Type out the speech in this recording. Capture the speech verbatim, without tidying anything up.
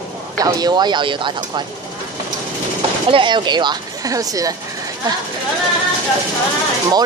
又要啊，又要戴頭盔。呢個 L 幾話？算啦，唔好。